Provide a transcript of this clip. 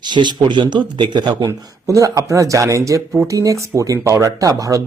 শেষ পর্যন্ত দেখতে থাকুন। বন্ধুরা, আপনারা জানেন যে প্রোটিনেক্স প্রোটিন পাউডারটা ভারত